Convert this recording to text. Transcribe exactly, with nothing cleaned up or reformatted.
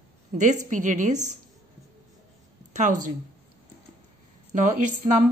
This period is thousand. Now its number.